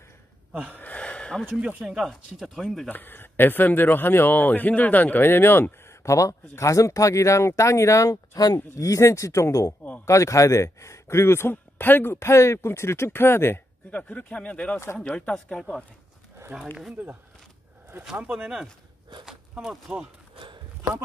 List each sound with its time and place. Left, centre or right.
0.7 s a sound: left
1.8 s speech: centre
2.9 s speech: left
6.0 s speech: left
8.7 s speech: left
11.5 s speech: left
13.8 s speech: left
16.5 s speech: centre
19.9 s speech: centre